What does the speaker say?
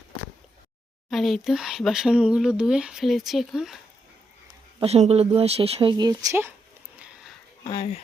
আর এই তো বাসনগুলো ধুয়ে ফেলেছি, এখন বাসনগুলো ধোয়া শেষ হয়ে গিয়েছে। আর।